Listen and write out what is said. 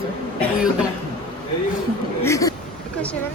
Uyudum. Arkadaşlar.